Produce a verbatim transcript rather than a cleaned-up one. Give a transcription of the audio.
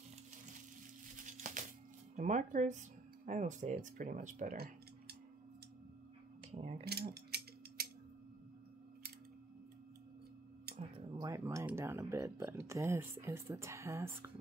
The markers, I will say it's pretty much better. Okay, I got I have to wipe mine down a bit, but this is the task.